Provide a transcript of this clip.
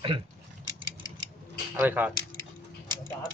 อะไรขาด